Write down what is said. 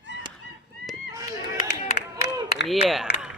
Yeah.